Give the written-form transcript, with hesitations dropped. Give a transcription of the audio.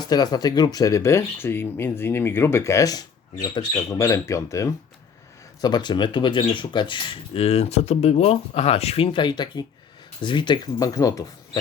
Teraz na te grubsze ryby, czyli między innymi gruby cash, drapeczka z numerem 5. Zobaczymy, tu będziemy szukać, co to było? Aha, świnka i taki zwitek banknotów.